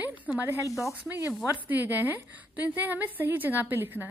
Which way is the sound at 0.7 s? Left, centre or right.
Left.